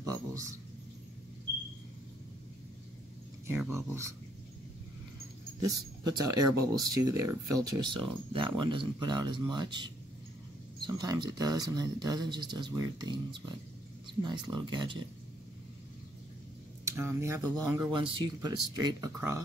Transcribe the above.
Bubbles. Air bubbles. This puts out air bubbles too, their filters, so that one doesn't put out as much. Sometimes it does, sometimes it doesn't, it just does weird things, but it's a nice little gadget. They have the longer ones too, you can put it straight across.